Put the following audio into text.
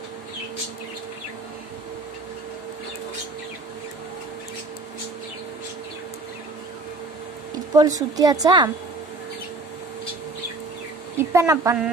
இது போல் சுற்றியாச்சா? இப்போ என்ன பண்ண?